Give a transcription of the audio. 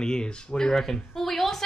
Years. What do you reckon? Well, we also